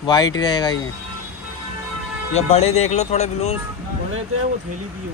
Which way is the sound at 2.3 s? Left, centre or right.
Centre.